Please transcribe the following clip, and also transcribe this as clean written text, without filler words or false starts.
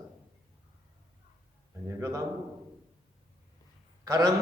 A nie wiadomo.